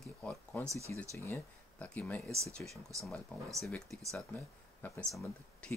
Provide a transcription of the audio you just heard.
कि और कौन सी चीज़ें चाहिए ताकि मैं इस सिचुएशन को संभाल पाऊँ, ऐसे व्यक्ति के साथ मैं अपने संबंध ठीक।